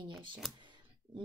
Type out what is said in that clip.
Się.